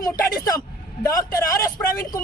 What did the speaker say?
ముట్టడిస్తాం. Doctor RS Praveen Kumar.